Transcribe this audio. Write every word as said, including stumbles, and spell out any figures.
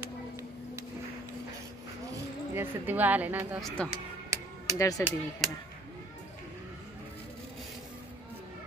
इधर से दीवार है ना दोस्तों, इधर से दिख रहा।